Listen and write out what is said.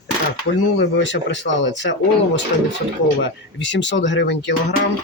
Так, пульнули, ви ось прислали. Це олово 100%, 800 гривень кілограм.